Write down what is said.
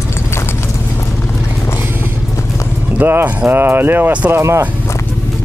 Да, левая сторона.